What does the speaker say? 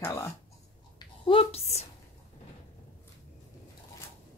Color. Whoops.